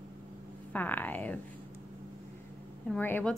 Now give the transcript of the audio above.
5. And we're able